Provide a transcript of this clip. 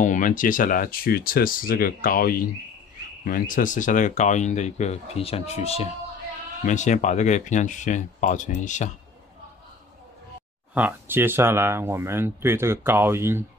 我们接下来去测试这个高音，我们测试一下这个高音的一个频响曲线。我们先把这个频响曲线保存一下。好，接下来我们对这个高音。